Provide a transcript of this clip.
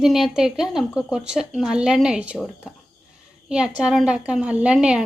ഇതിനകത്തേക്ക് നമുക്ക് കുറച്ച് നല്ലെണ്ണ ഒഴിച്ച് കൊടുക്കാം. ഈ അച്ചാറുണ്ടാക്കാൻ നല്ലെണ്ണയാണ്.